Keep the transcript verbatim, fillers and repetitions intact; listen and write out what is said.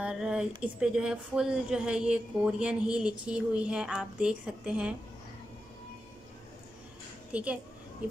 और इस पे जो है फुल जो है ये कोरियन ही लिखी हुई है, आप देख सकते हैं, ठीक है। ये।